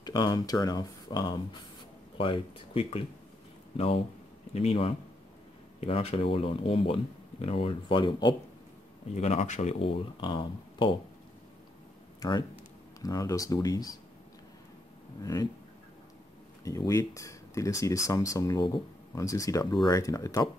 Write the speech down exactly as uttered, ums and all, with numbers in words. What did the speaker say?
Um, turn off um, quite quickly. Now, in the meanwhile, you can actually hold on home button. You're gonna hold volume up, and you're gonna actually hold um, power. All right, now I'll just do these. All right, and you wait till you see the Samsung logo. Once you see that blue writing at the top,